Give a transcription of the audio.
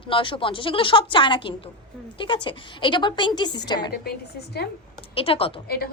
950। এগুলো সব চায়না কিন্তু, ঠিক আছে? এটা আবার পেন্টি সিস্টেমের। এটা পেন্টি সিস্টেম। এটা কত? এটা।